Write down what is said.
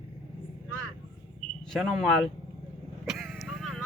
શેનો માલ?